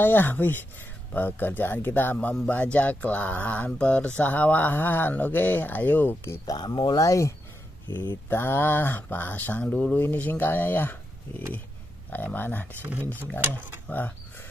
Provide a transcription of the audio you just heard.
Ya. Wih, pekerjaan kita membajak lahan persawahan. Oke, ayo kita mulai. Kita pasang dulu ini singkalnya ya. Wih, kayak mana di sini ini singkalnya. Wah.